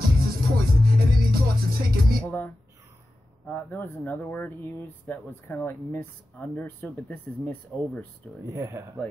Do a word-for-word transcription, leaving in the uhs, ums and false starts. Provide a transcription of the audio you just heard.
Jesus poison, and any thoughts of taking me. Hold on. Uh, there was another word he used that was kind of like misunderstood, but this is misoverstood. Yeah. Like.